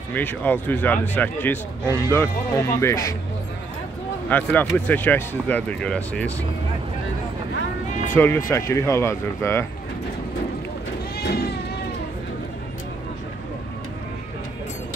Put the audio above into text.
658 14 15. Ətraflı çəkək sizlər də görəsiniz. Çölünü çəkirik hal-hazırda.